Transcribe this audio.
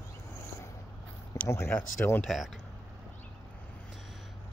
Oh my God, still intact.